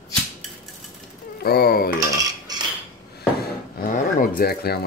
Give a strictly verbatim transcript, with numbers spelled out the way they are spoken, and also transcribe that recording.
Oh yeah. Uh, I don't know exactly how much.